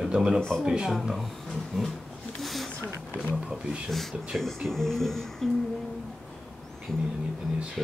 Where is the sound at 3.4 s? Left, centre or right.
Centre.